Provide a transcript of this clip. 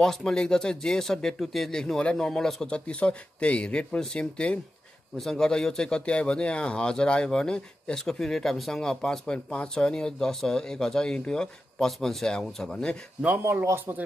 फर्स्टमा लेख्दा चाहिँ जे छ डेट टु त्यही लेख्नु होला, नर्मल लसको जति छ त्यही, रेट पनि सेम त्यही। हामीसँग गर्दा यो चाहिँ कति आयो भने यहाँ 1000 आयो भने यसको फेरि रेट हामीसँग 5.5 छ भने यो 10 1000 इन्टु यो 5500 आउँछ भने नर्मल लसमा चाहिँ।